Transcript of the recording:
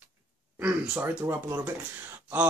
Sorry, threw up a little bit.